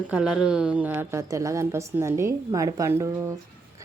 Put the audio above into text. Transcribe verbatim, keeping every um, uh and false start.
Colour అట్లా తెల్లగా కనిపిస్తుందండి. మామిడిపండు.